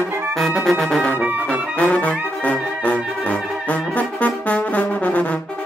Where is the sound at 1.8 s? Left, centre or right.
Left.